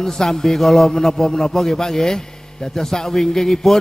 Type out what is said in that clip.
Sambi kala menapa-menapa nggih Pak nggih. Dados sak wingkingipun.